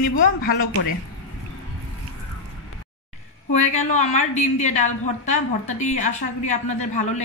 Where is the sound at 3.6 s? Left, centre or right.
Centre.